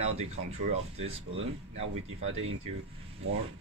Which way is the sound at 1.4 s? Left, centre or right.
Right.